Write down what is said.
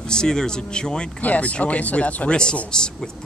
See, there's a joint, kind of a joint with bristles.